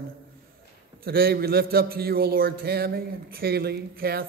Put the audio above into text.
Today we lift up to you, O Lord, Tammy and Kaylee, Kathy.